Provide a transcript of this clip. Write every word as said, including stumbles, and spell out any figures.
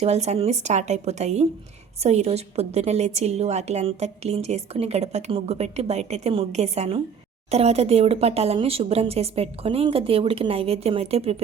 Festivals అన్నీ start అయిపోతాయి. So ఈరోజు పొద్దున్నే లేచి ఇల్లు వాకిలి అంతా క్లీన్ చేసుకుని గడపకి ముగ్గు పెట్టి బయట అయితే ముగ్గేశాను. తర్వాత దేవుడి పటాలన్నీ శుభ్రం చేసి పెట్టుకొని ఇంకా దేవుడికి నైవేద్యం అయితే ప్రిపేర్.